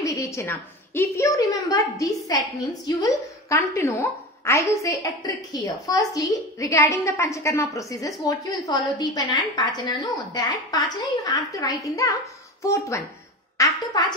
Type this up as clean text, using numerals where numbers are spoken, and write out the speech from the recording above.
Virechana. If you remember this set means you will come to know. I will say a trick here. Firstly, regarding the Panchakarma procedures, what you will follow, Deepana and Pachana. No, that Pachana you have to write in the fourth one. After Pachana,